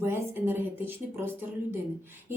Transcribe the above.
Весь енергетичний простір людини. І